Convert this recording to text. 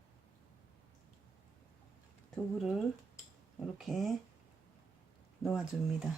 두부를 이렇게 놓아줍니다.